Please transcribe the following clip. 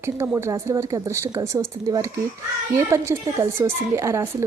ముఖ్యంగా మూడు రాశుల వారికి అదృష్టం కలిసి వస్తుంది. వారికి ఏ పని చేసినా కలిసి వస్తుంది. ఆ రాశులు.